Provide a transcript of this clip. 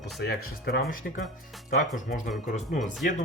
Як шестирамочника, також можна використовувати, ну, з'єднувати.